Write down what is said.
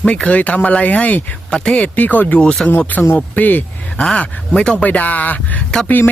ไม่เคยทำอะไรให้ประเทศ พี่ก็อยู่สงบสงบพี่ ไม่ต้องไปด่า ถ้าพี่ไม่